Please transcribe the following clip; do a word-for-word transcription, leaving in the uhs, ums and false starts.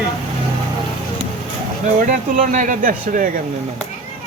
আপনি ওইটার তুলনায় এটা দেড়শো টাকা কেমন নেন?